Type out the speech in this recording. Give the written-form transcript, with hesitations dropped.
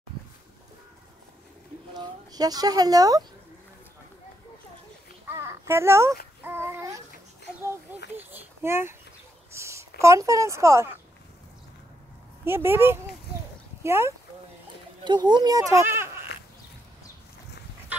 Yasha, hello? Hello? Yeah. Conference call. Yeah, baby? Yeah? To whom you are talking?